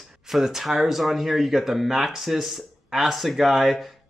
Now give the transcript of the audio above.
For the tires on here, you got the Maxxis Assegai